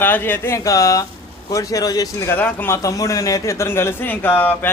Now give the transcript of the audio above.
రాజీ అయితే ఇంకా కోడి షేర్ చేసింది కదా, ఇంకా మా తమ్ముడు నేనైతే ఇద్దరం కలిసి ఇంకా.